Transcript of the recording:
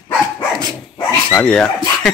Làm gì vậy?